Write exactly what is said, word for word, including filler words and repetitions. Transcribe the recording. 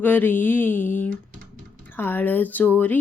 गरी. आळ चोरी.